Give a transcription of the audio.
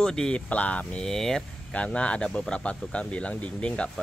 Di pelamir karena ada beberapa tukang bilang dinding nggak